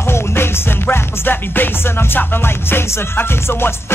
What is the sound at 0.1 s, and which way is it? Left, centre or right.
Music, left.